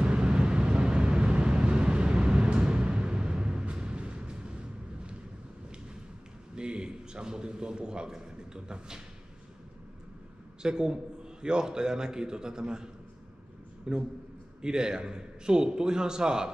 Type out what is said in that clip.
Niin, sammutin tuon puhaltimen. Niin se kun johtaja näki tämä minun idean, niin suuttui ihan saatana.